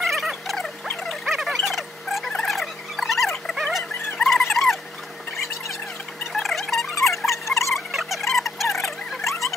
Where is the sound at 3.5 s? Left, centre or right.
Centre.